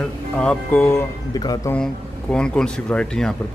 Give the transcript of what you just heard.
आपको दिखाता हूँ कौन कौन सी वैरायटी यहाँ पर।